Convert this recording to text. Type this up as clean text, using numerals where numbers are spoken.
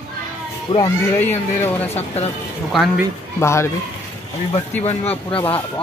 पूरा अंधेरा ही अंधेरा हो रहा है सब तरफ, दुकान भी बाहर भी। अभी बत्ती बन रहा पूरा बाहर।